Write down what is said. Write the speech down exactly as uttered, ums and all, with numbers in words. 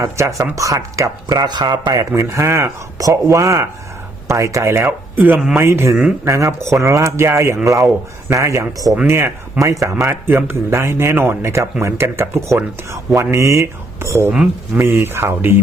ากจะสัมผัสกับราคา แปดหมื่นห้าพัน เพราะว่า ไปไกลแล้วเอื้อมไม่ถึงนะครับ คนลากย่าอย่างเรานะอย่างผมเนี่ยไม่สามารถเอื้อมถึงได้แน่นอนนะครับ เหมือนกันกับทุกคน วันนี้ผมมีข่าวดี